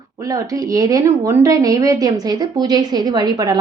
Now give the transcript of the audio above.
உள்ளவற்றில் ஏதேனும் ஒன்றை நைவேத்தியம் செய்து பூஜை செய்து வழிபடலாம்.